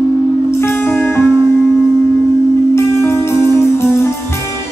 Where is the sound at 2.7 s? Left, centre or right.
Left.